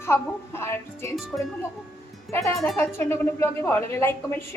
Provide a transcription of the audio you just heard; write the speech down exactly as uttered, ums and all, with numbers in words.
খাবো আর চেঞ্জ করে ঘুমাবো। টাটা, দেখা হচ্ছে অন্য কোনো ব্লগে। ভালো লাগলে লাইক, কমেন্ট।